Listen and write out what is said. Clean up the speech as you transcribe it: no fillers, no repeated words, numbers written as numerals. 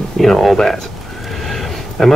You know, all that. I